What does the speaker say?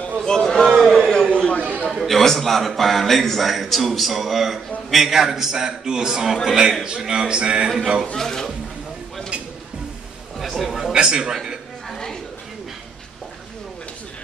Yo, it's a lot of fine ladies out here too. So me and Gotti decided to do a song for ladies, you know what I'm saying? You know. That's it right there.